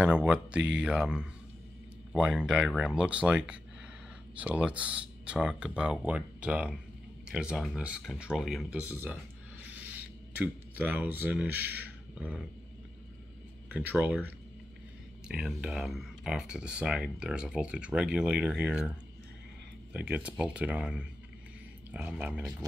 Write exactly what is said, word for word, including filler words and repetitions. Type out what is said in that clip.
Kind of what the um, wiring diagram looks like. So let's talk about what um, is on this control unit. This is a two thousand-ish uh, controller, and um, off to the side there's a voltage regulator here that gets bolted on. Um, I'm gonna